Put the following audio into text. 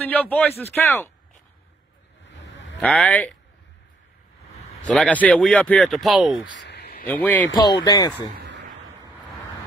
And your voices count. All right? So like I said, we up here at the polls, and we ain't pole dancing.